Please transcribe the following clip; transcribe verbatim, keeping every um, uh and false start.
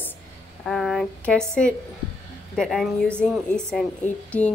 Uh, cassette that I'm using is an eighteen.